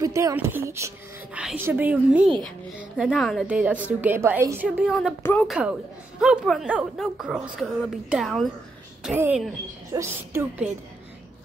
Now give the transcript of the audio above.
Damn Peach. He should be with me. Not on a date, that's too gay, but he should be on the bro code. Oh, bro, no girl's gonna let me down. Dang, you're stupid.